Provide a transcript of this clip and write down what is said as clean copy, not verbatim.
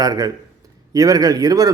இவர்கள் இருவரும்.